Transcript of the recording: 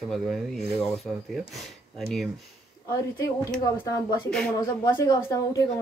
हिँडेको अवस्थामा थियो। अनि अरू चाहिँ उठेको अवस्थामा बसेको बनाउँछ, बसेको अवस्थामा उठेको।